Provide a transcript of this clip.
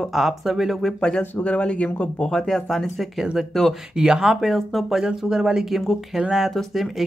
आप सभी लोग भी पजल शुगर वाली गेम को बहुत ही आसानी से खेल सकते हो। यहाँ पे दोस्तों पजल शुगर वाली गेम को खेलना है तो सेम एक